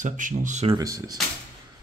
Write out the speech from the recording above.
Exceptional services.